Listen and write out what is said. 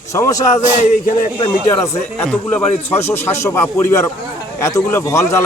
সমস্যা আছে, এইখানে একটা মিটার আছে, এতগুলো বাড়ি 600-700 বা পরিবার, এতগুলো ভল জ্বালা।